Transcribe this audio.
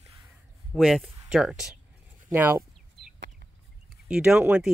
with dirt. Now, you don't want